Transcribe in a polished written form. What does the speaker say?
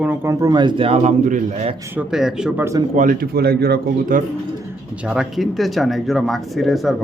কোনো কম্প্রোমাইজ দেয়, আলহামদুলিল্লাহ 100-তে 100% কোয়ালিটিফুল একজোড়া কবুতর। যারা কিনতে চান একজোড়া মাক্সি রেসার।